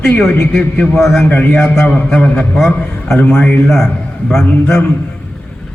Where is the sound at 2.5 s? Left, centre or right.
Centre.